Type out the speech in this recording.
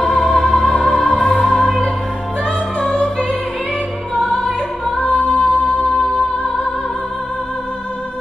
The movie in my mind.